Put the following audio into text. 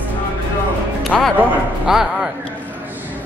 All right, bro. All right, all right.